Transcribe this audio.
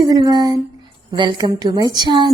Everyone, welcome to my channel.